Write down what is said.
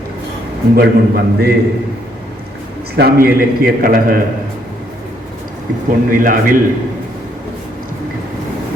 உங்கள் முன் வந்து இஸ்லாமிய இலக்கிய கழக இப்பொன் விழாவில்.